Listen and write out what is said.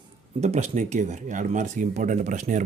ಅಂತ ಪ್ರಶ್ನೆ ಕೇಳಿದಾರೆ. 2 ಮಾರ್ಕ್ಸಿಗೆ ಇಂಪಾರ್ಟೆಂಟ್ ಪ್ರಶ್ನೆ.